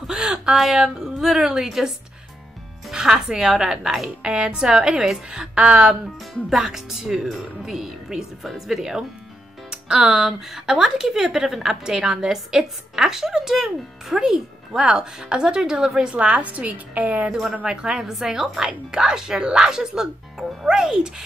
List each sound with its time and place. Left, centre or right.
0.0 s a sound: centre
1.4 s a woman's voice: centre
2.9 s music: centre
3.2 s a woman's voice: centre; by 17.3 s right
17.3 s a woman's voice: centre